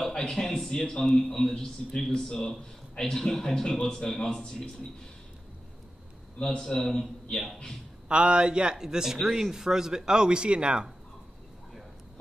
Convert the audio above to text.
I can't see it on the GCC preview, so I don't know what's going on, seriously. But yeah. Yeah, the screen froze a bit. Oh, we see it now. Yeah.